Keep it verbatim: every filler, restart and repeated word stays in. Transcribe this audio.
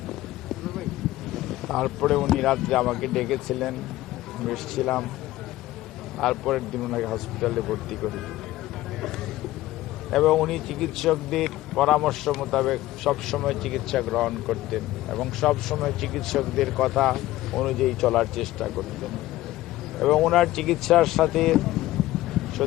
তারপরে উনি রাত্রে আমাকে ডেকেছিলেন, আমি এসেছিলাম। তারপরের দিন ওনাকে হসপিটালে ভর্তি করি এবং উনি চিকিৎসকদের পরামর্শ মোতাবেক সবসময় চিকিৎসা গ্রহণ করতেন এবং সবসময় চিকিৎসকদের কথা অনুযায়ী চলার চেষ্টা করতেন এবং ওনার চিকিৎসার সাথে।